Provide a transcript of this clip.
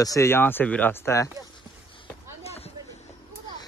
से यहाँ से भी रास्ता है।